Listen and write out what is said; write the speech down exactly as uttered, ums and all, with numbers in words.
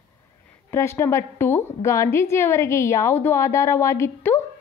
ಪ್ರಶ್ನೆ number two, ಗಾಂಧೀಜಿಯವರಿಗೆ ಯಾವುದು ಆಧಾರವಾಗಿತ್ತು?